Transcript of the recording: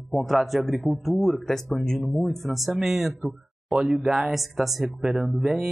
Contrato de agricultura, que está expandindo muito financiamento, óleo e gás, que está se recuperando bem.